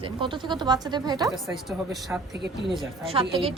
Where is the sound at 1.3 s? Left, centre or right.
Centre.